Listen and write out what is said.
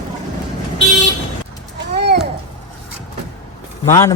માન.